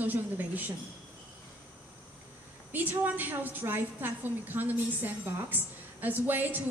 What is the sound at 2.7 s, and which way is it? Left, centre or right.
A woman's voice, right.